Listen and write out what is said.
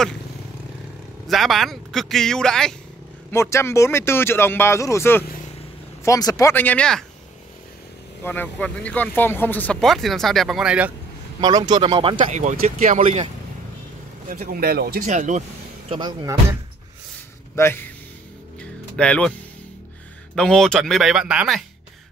Giá bán cực kỳ ưu đãi, 144 triệu đồng bao rút hồ sơ. Form Sport anh em nhá. Còn những con form không Sport thì làm sao đẹp bằng con này được. Màu lông chuột là màu bán chạy của chiếc Kia Morning này. Em sẽ cùng đề lổ chiếc xe này luôn cho bác cùng ngắm nhé. Đây, đề luôn. Đồng hồ chuẩn 17 vạn 8 này.